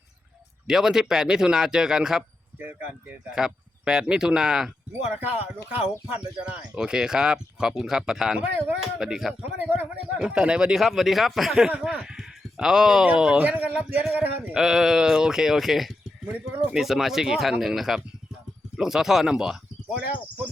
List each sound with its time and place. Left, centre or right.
0.7 s speech: centre
2.6 s speech: right
3.3 s speech: centre
6.1 s speech: centre
9.4 s speech: centre
14.5 s speech: centre